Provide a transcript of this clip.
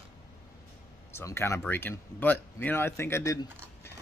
So I'm kind of breaking, but you know, I think I did.